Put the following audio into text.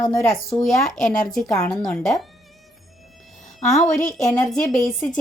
ഒരു അസൂയ എനർജി കാണുന്നുണ്ട്. ആ ഒരു എനർജിയെ ബേസ്.